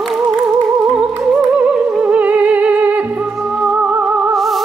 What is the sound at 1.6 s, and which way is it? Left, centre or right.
Music, right.